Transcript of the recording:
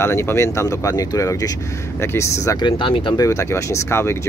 Ale nie pamiętam dokładnie, które, no gdzieś jakieś z zakrętami tam były takie właśnie skały, gdzie